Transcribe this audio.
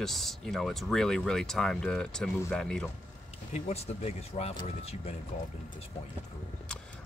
Just, it's really, really time to move that needle. Pete, what's the biggest rivalry that you've been involved in at this point in your career?